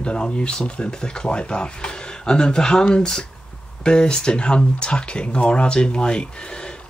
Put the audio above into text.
Then I'll use something thick like that. And then for hand basting, hand tacking, or adding like